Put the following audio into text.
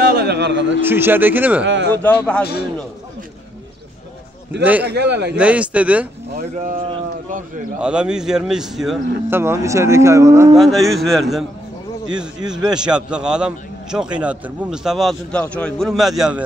Alacak arkadaş. Şu içeridekini mi? Bu daha bahasını. Ne istedi? Hayda, tam söyle. Adam 120 istiyor. Tamam, içerideki hayvana. Ben de 100 verdim. 100, 105 yaptık. Adam çok inattır. Bu Mustafa Altındağ çok. Bunu medya ver.